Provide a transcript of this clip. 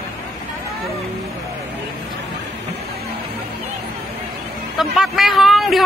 Tempat mehong di.